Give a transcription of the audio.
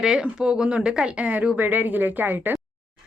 പോകുന്നുണ്ട് രൂപയുടെ അരികിലേക്കായിട്ട്.